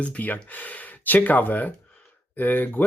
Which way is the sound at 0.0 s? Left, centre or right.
Left.